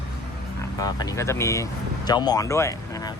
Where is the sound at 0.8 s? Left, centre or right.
Centre.